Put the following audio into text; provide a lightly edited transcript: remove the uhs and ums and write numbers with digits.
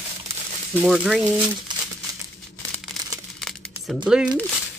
Some more green. Some blue.